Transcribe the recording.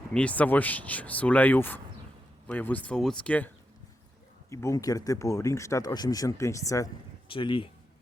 Miejscowość Sulejów, województwo łódzkie i bunkier typu Ringstand 85C, czyli